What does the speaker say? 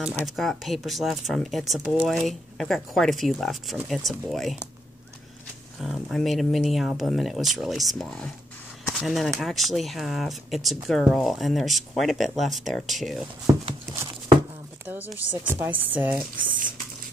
I've got papers left from It's a Boy. I've got quite a few left from It's a Boy. I made a mini album and it was really small. And then I actually have It's a Girl, and there's quite a bit left there too. But those are 6 by 6.